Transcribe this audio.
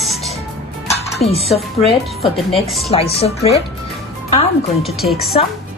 Piece of bread, for the next slice of bread, I'm going to take some